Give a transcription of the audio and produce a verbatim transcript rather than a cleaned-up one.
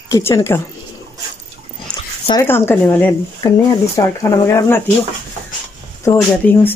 Kitchen का सारे काम करने वाले हैं अभी, करने हैं अभी स्टार्ट। खाना वगैरह बनाती हूँ तो हो जाती हूँ।